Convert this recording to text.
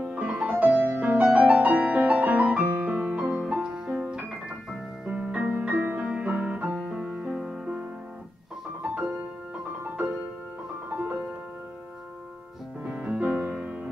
(no speech)